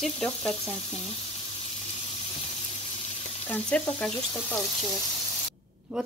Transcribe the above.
3%. В конце покажу, что получилось. Вот.